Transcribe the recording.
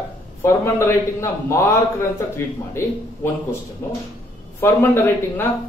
Firm under writing ನ mark ಅಂತ treat ಮಾಡಿ ಒಂದು question, firm under writing ನ.